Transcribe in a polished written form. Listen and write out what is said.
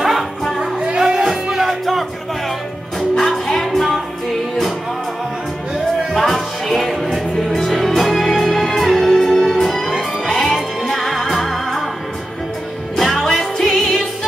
Now that's what I'm talking about. I've had my fill, my share of losing. And now as tears.